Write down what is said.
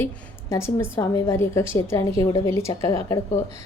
నరసింహస్వామి వారి యొక్క క్షేత్రానికి కూడా వెళ్ళి చక్కగా అక్కడ.